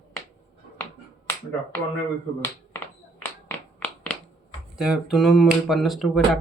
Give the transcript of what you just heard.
टाकतो नाही 20 रुपये. ते तुला मला 50 रुपये टाक.